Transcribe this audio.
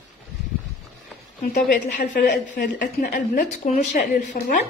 من طبيعة الحال في هذه الأثناء البنات تكونوا شاعلين الفران.